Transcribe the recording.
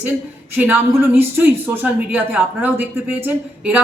সে নামগুলো নিশ্চয়ই সোশ্যাল মিডিয়াতে আপনারাও দেখতে পেয়েছেন। এরা।